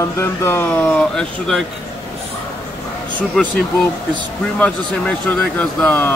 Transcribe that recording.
And then the extra deck, super simple. It's pretty much the same extra deck as the